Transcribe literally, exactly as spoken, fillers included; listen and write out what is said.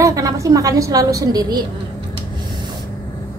Kenapa sih makannya selalu sendiri?